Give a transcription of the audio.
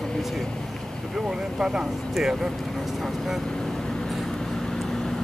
Som ni ser. Så vi har en balans där uppe någonstans. Men.